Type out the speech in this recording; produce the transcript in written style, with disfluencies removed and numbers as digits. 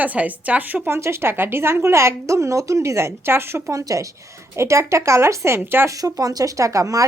Size 450 টাকা। ডিজাইনগুলো একদম নতুন ডিজাইন, 450। এটা একটা কালার সেম, 450 টাকা।